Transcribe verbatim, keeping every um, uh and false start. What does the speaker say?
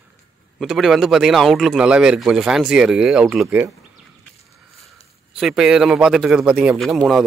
மற்றபடி வந்து பார்த்திங்கன்னா அவுட்லுக் நல்லாவே இருக்குது, கொஞ்சம் ஃபேன்சியாக இருக்குது அவுட்லுக்கு. ஸோ இப்போ நம்ம பார்த்துட்டு இருக்கிறது பார்த்திங்க அப்படின்னா மூணாவது.